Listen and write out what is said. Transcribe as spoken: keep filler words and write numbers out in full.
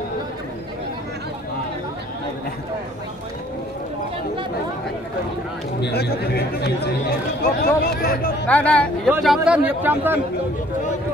ណែណែរៀបចំសិនរៀបចំសិន។